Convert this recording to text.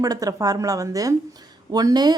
பயன்படுத்துகிற ஃபார்முலா வந்து 1.